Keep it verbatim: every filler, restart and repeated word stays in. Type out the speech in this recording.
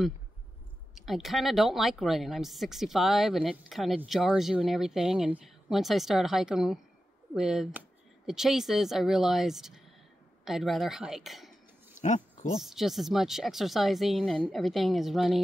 I kind of don't like running. I'm sixty-five and it kind of jars you and everything. And once I started hiking with the Chases, I realized I'd rather hike. Oh, cool. It's just as much exercising and everything as running.